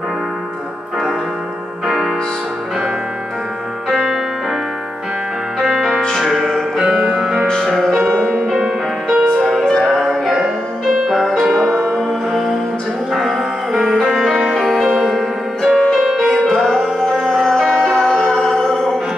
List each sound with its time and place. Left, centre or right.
3.9 s music: right
5.9 s music: centre
6.2 s music: centre
7.6 s music: centre
8.1 s music: centre
8.5 s music: centre
9.4 s music: centre
9.7 s music: centre
11.5 s music: centre
12.3 s music: centre
14.9 s music: centre
15.1 s music: centre
18.0 s music: centre